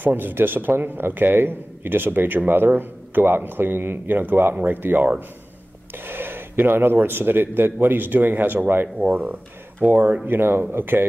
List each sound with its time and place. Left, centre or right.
0.0 s a man's voice: right
8.8 s speech: right
9.8 s a man's voice: right